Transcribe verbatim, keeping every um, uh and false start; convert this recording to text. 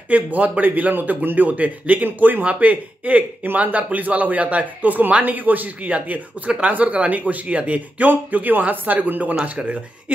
एक बहुत बड़े विलन होते, गुंडे होते, लेकिन कोई वहां पे एक ईमानदार पुलिस वाला हो जाता है तो उसको मारने की कोशिश की जाती है, उसका ट्रांसफर कराने की कोशिश की जाती है। क्यों? क्योंकि वहां से सारे गुंडों को नाश कर देगा।